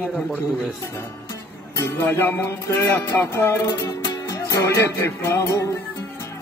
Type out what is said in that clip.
Portuguesa. De Ayamonte hasta Faro, soy este favor.